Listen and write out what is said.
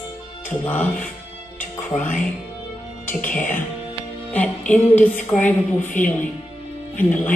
To laugh, to cry, to care. That indescribable feeling when the light.